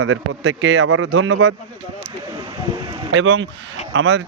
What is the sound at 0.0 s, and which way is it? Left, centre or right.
Speech, right.